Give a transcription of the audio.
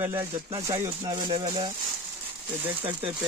है, जितना चाहिए उतना अवेलेबल है। ये देख सकते हैं।